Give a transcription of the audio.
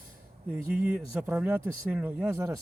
Її заправляти сильно. Я зараз.